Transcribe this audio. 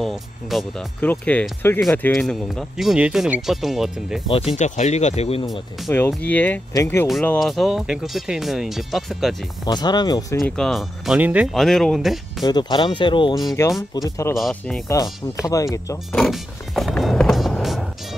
건가 보다. 그렇게 설계가 되어 있는 건가? 이건 예전에 못 봤던 것 같은데. 진짜 관리가 되고 있는 것 같아요. 여기에 뱅크에 올라와서 뱅크 끝에 있는 이제 박스까지. 와, 사람이 없으니까 아닌데? 안 외로운데? 그래도 바람 쐬러 온 겸 보드 타러 나왔으니까 한번 타봐야겠죠?